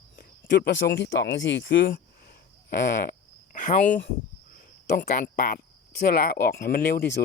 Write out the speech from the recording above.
จุดประสงค์ที่ตอกจั่งซี้คือ เฮาต้องการปาดเชื้อราออกให้มันเร็วที่สุด